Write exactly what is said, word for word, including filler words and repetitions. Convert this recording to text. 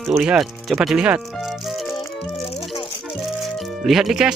Tuh lihat, coba dilihat. Lihat nih guys.